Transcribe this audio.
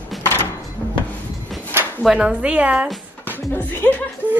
Buenos días. Buenos días.